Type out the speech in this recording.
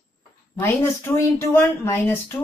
Minus 2 into 1 minus 2.